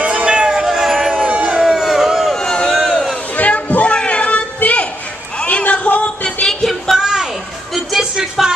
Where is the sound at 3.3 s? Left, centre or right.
Left.